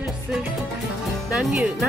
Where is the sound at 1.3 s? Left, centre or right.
Right.